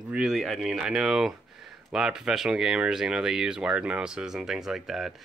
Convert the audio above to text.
Really, I mean, I know a lot of professional gamers, you know, they use wired mouses and things like that.